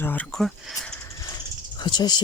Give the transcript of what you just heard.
Жарко. Хоча ще